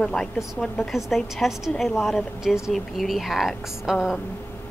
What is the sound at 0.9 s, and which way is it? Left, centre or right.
A woman's voice, centre.